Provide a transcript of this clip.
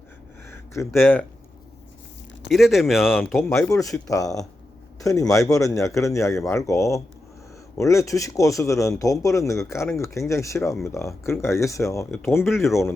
그런데 이래 되면 돈 많이 벌 수 있다. 턴이 많이 벌었냐 그런 이야기 말고, 원래 주식 고수들은 돈 벌었는 거 까는 거 굉장히 싫어합니다. 그런 거 알겠어요? 돈 빌리러 오는.